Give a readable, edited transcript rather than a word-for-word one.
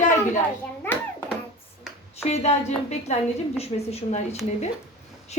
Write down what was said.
Birer birer. Şu Eda'cığım bekle anneciğim, düşmesin şunlar içine bir.